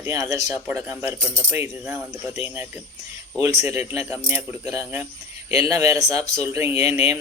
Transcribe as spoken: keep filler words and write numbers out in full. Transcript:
Other ஷாப்போட compare பண்ணுறப்ப இதுதான் வந்து பார்த்தீங்கன்னாக்கு ஹோல்சேல் ரேட்லாம் கம்மியாக கொடுக்குறாங்க. எல்லாம் வேறு ஷாப் சொல்கிறீங்க, நேம்.